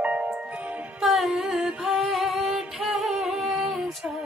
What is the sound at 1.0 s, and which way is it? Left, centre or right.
Music, centre.